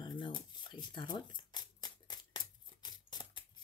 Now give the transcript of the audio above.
Al meu, Tarot.